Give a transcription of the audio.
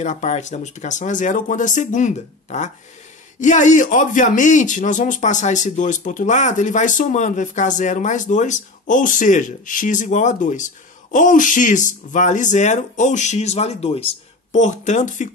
Parte da multiplicação é zero ou quando a segunda, tá? E aí, obviamente, nós vamos passar esse 2 para o outro lado, ele vai somando, vai ficar 0 mais 2, ou seja, x igual a 2. Ou x vale 0, ou x vale 2. Portanto, ficou